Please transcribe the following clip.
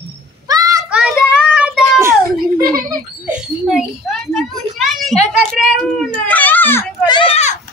¡Cuidado! Encontré una.